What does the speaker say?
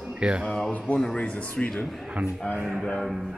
Yeah. I was born and raised in Sweden, and